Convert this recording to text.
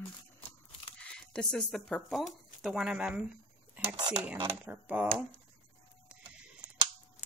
This is the purple, the 1mm Hexi in the purple.